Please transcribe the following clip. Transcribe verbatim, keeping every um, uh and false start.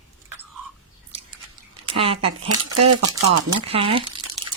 ทากับแครกเกอร์กรอบๆนะคะ